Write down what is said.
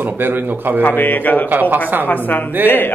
そのベルリンの壁の崩壊を挟んで。